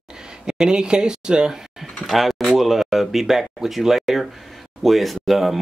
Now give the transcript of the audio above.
In any case, I will be back with you later with